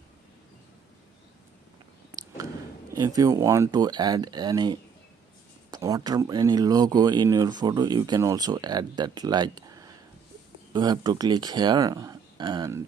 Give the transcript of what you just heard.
If you want to add any logo in your photo, you can also add that. Like you have to click here and